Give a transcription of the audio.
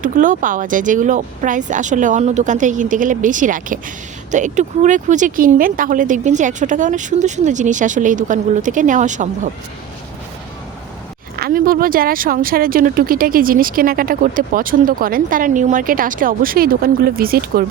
গুলোও পাওয়া যায়, যেগুলো প্রাইস আসলে অন্য দোকান থেকে কিনতে গেলে বেশি রাখে। তো একটু ঘুরে খুঁজে কিনবেন, তাহলে দেখবেন যে 100 টাকা অনেক সুন্দর সুন্দর জিনিস আসলে এই দোকানগুলো থেকে নেওয়া সম্ভব। আমি বলবো যারা সংসারের জন্য টুকিটাকি জিনিস কেনাকাটা করতে পছন্দ করেন তারা নিউ মার্কেট আসলে অবশ্যই এই দোকানগুলো ভিজিট করবেন।